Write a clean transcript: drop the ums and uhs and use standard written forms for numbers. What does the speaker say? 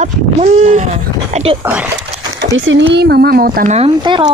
Aduh. Di sini Mama mau tanam terong.